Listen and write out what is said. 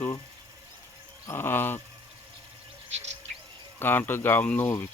આ કાંટ ગામનું.